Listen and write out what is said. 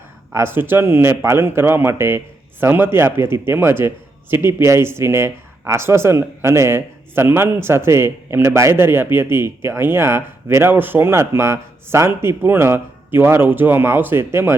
આ સૂચનને પાલન કરવા માટે સહમતિ આપી હતી. તેમજ સિટી પીઆઈ શ્રીને આશ્વાસન અને સન્માન સાથે એમને બાંયધરી આપી હતી કે અહીંયા વેરાવળ સોમનાથમાં શાંતિપૂર્ણ તહેવારો ઉજવવામાં આવશે. તેમજ